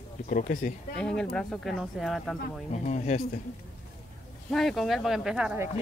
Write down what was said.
Yo creo que sí. Es en el brazo que no se haga tanto movimiento. Ajá, es este. Ay, con él van a empezar a hacer.